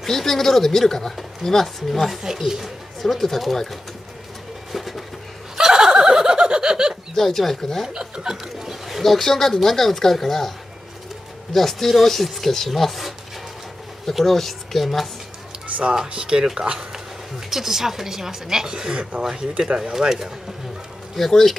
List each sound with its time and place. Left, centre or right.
0.0 s speech: centre
2.4 s speech: centre
3.0 s speech: centre
4.7 s a sound: centre
5.6 s a sound: centre
7.2 s speech: centre
7.9 s chuckle: centre
8.8 s speech: centre
11.5 s speech: centre
14.1 s speech: centre
15.8 s speech: centre
17.5 s speech: centre; by 19.2 s right
20.0 s speech: centre
21.2 s speech: centre